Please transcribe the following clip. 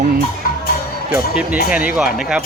จบคลิปนี้แค่นี้ก่อนนะครับ